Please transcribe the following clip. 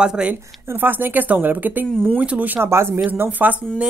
Base pra ele. Eu não faço nem questão, galera, porque tem muito loot na base mesmo, não faço nem